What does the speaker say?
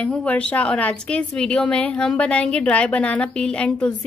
मैं हूं वर्षा और आज के इस वीडियो में हम बनाएंगे dry banana peel and Tulsi.